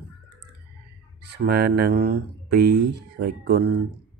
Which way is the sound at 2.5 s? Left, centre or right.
Right.